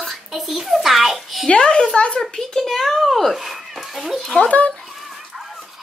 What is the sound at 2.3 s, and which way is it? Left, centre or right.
Speech, centre.